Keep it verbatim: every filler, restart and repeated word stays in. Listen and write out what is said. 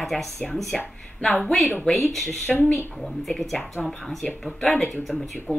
大家想想，那为了维持生命，我们这个甲状旁腺不断的就这么去工。